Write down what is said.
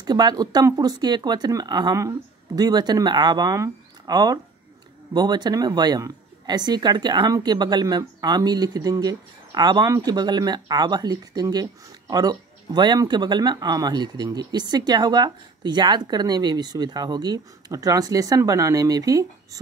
इसके बाद उत्तम पुरुष के एक वचन में अहम, द्विवचन में आवाम और बहुवचन में वयम। ऐसे ही करके अहम के बगल में आमी लिख देंगे, आवाम के बगल में आवह लिख देंगे और वयम के बगल में आमह लिख देंगे। इससे क्या होगा, तो याद करने में भी सुविधा होगी और ट्रांसलेशन बनाने में भी।